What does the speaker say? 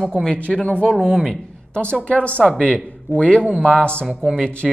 Cometido no volume. Então, se eu quero saber o erro máximo cometido